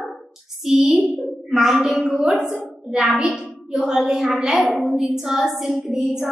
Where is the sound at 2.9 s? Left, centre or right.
Right.